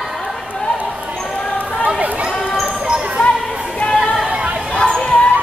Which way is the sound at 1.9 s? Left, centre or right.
Right.